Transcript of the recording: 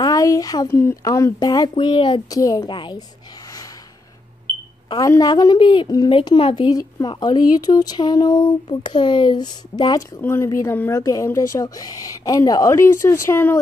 I'm back with it again, guys. I'm not gonna be making my other YouTube channel because that's gonna be the American MJ Show, and the other YouTube channel.